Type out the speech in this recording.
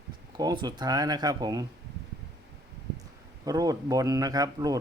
โค้งสุดท้ายนะครับผม รูดบนนะครับรูด